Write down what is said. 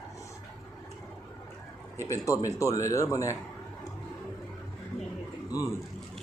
เฮ็ดเป็นต้นเป็นต้นเลยเด้อเบิ่งแน่